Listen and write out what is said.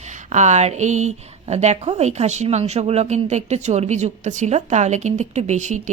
আর এই দেখো, এই খাসির মাংসগুলো কিন্তু একটু চর্বিযুক্ত ছিল, তাহলে কিন্তু একটু বেশি।